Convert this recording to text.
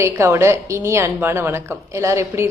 ரேகாவோட இனிய அன்பான வணக்கம். எல்லாரும் எப்படி?